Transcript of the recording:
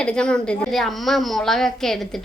എടുക്കണുണ്ട്. ഇത് അമ്മ മുളകൊക്കെ എടുത്തിട്ട്.